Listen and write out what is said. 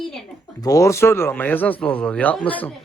Doğru söylüyor ama esas doğru söylüyor. Yapmışsın.